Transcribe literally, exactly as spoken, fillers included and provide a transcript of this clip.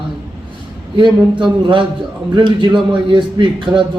એ મમતાનું રાજ અમરેલી જિલ્લામાં એસપી ખરા.